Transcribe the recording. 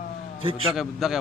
ټیک شو. دغه.